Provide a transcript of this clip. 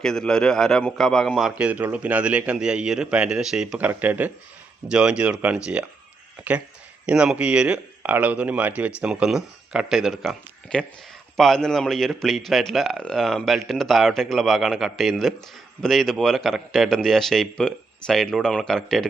ചെയ്തിട്ടുള്ള ഒരു അര മുക്കാൽ ഭാഗം മാർക്ക് ചെയ്തിട്ടുള്ളൂ. പിന്നെ അതിലേക്ക് എന്ത് ചെയ്യുക, ഈ ഒരു പാൻറ്റിന്റെ ഷേപ്പ് കറക്റ്റായിട്ട് ജോയിൻ ചെയ്ത് കൊടുക്കുകയാണ് ചെയ്യുക. ഓക്കെ, ഇനി നമുക്ക് ഈ ഒരു അളവ് തുണി മാറ്റി വെച്ച് നമുക്കൊന്ന് കട്ട് ചെയ്തെടുക്കാം. ഓക്കെ, അപ്പോൾ ആദ്യം തന്നെ നമ്മൾ ഈ ഒരു പ്ലീറ്റഡായിട്ടുള്ള ബെൽറ്റിന്റെ താഴോട്ടേക്കുള്ള ഭാഗമാണ് കട്ട് ചെയ്യുന്നത്. അപ്പോൾ ഇതുപോലെ കറക്റ്റായിട്ട് എന്ത് ചെയ്യുക, ഷേപ്പ് സൈഡിലൂടെ നമ്മൾ കറക്റ്റായിട്ട്.